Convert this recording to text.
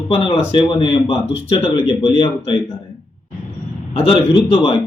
ಉತ್ಪನ್ನಗಳ ಸೇವನೆ ಎಂಬ ದುಶ್ಚಟಗಳಿಗೆ ಬಲಿಯಾಗುತ್ತಾ ಇದ್ದಾರೆ. ಅದರ ವಿರುದ್ಧವಾಗಿ.